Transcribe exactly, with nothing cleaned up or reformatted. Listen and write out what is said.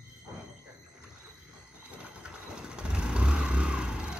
(no speech)